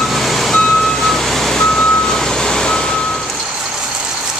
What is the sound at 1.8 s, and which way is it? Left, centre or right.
Reversing beeps, centre.